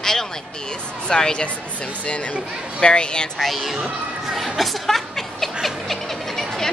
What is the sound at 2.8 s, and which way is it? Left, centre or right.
Speech, left.